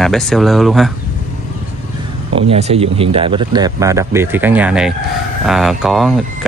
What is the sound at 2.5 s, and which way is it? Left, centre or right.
Speech, centre.